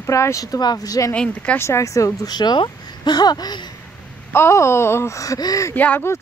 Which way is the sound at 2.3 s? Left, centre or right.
Left.